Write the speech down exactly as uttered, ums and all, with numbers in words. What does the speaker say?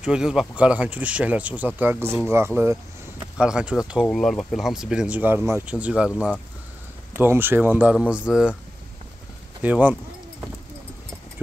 Gördüyünüz bax bu Qaraxankürü şişəklər çıxıb satdığa qızılqaqlı, Qaraxankürə toğullar bax belə hamısı birinci qarına, ikinci qarına doğmuş heyvanlarımızdır. Heyvan.